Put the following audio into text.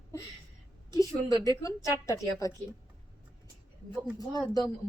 কি সুন্দর দেখুন, চারটা টিয়া পাখি।